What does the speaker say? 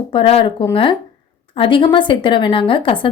சூப்பராக இருக்குங்க. அதிகமாக சேர்த்துற வேணாங்க.